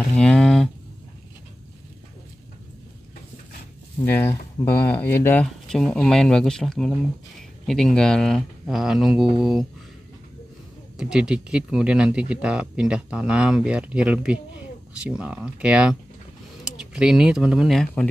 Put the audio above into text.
Ya udah cuma lumayan bagus lah teman-teman. Ini tinggal nunggu gede dikit, kemudian nanti kita pindah tanam biar dia lebih maksimal. Oke ya, seperti ini teman-teman ya.